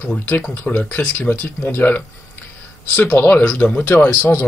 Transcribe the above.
Pour lutter contre la crise climatique mondiale. Cependant, l'ajout d'un moteur à essence dans